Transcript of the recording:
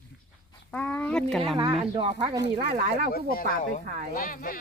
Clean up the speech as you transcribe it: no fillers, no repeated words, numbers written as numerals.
ปาดกะหล่ำนะ อันดอกพักอันนี้หลายหลายเล่าคือบ่ปาดไปขาย